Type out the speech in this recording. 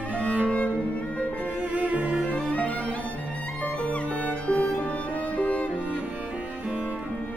(no speech)